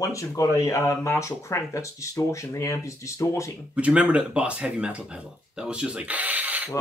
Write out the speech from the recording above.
Once you've got a Marshall crank, that's distortion. The amp is distorting. But you remember the Boss heavy metal pedal? That was just like...